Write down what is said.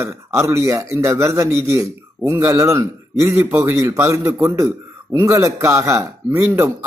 அருளிய இந்த விரத நீதியை உங்களுடன் இறுதி பகுதியில் பகிர்ந்து கொண்டு உங்களுக்காக மீண்டும்.